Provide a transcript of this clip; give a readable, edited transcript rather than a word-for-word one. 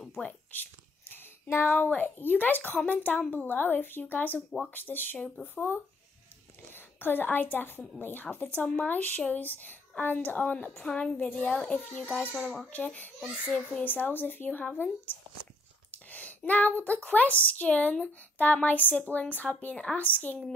Witch. Now, you guys comment down below if you guys have watched this show before, because I definitely have. It's on MyShows and on Prime Video if you guys want to watch it and see it for yourselves if you haven't. Now, the question that my siblings have been asking